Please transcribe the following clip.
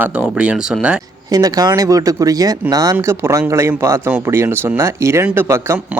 பார்த்தோம் அப்படின்னு சொன்னால் இந்த காணி வீட்டுக்குரிய 4 புறங்களையும் பார்த்தோம் அப்படின்னு சொன்னால் 2 பக்கம்.